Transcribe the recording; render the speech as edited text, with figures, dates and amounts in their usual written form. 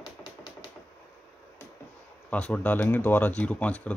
Password डालेंगे, दोबारा 05 कर।